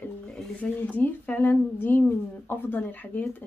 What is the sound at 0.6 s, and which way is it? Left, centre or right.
Speech, left.